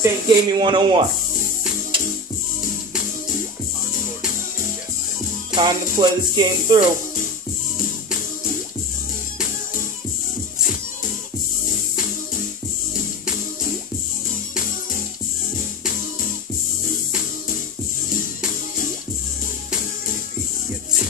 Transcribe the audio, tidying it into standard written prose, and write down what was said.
Saint Gaming 101. Time to play this game through.